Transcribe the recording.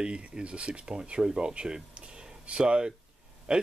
is a 6.3 volt tube. So as